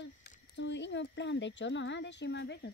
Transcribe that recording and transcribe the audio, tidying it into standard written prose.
txug ib nyuag plag ntev tsawv no hab, tab sis mas peb tseem